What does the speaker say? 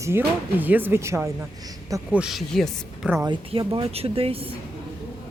Zero і є звичайна. Також є спрайт, я бачу десь.